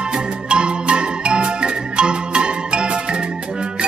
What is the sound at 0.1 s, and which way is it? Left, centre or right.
Music, right.